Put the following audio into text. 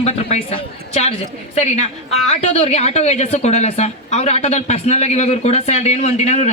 80 ರೂಪಾಯಿ sir charge, ಸರಿನಾ? ಆ ಆಟೋದವ್ರಿಗೆ ಆಟೋ ವೇಜಸ್ಸು ಕೊಡಲ್ಲ ಸರ್. ಅವ್ರ ಆಟೋದಲ್ಲಿ ಪರ್ಸ್ನಲ್ ಆಗಿ ಇವಾಗ ಇವ್ರು ಕೊಡೋ ಸ್ಯಾಲ್ರಿ ಏನು ಒಂದಿನ.